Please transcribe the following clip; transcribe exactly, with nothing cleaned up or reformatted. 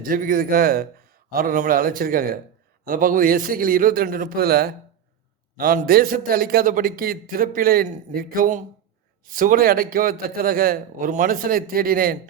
ஜெபிக்கிறதுக்காக ஆண்டவர் நம்மளை அழைச்சிருக்காங்க. அதை பார்க்கும்போது எசேக்கியேல் இருபத்தி ரெண்டு முப்பதில், நான் தேசத்தை அழிக்காதபடிக்கு திறப்பிலே நிற்கவும் சுவரை அடைக்கத்தக்கதாக ஒரு மனுஷனை தேடினேன்.